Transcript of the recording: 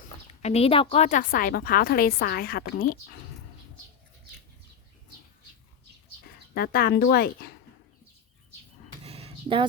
อันนี้เราก็จะใส่มะพร้าวทะเลทรายค่ะตรงนี้ แล้วตามด้วย เรา